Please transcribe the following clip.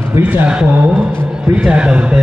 Quý cha cố, quý cha đồng tế.